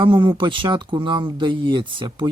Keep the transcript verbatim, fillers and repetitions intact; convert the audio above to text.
Самому початку нам дається.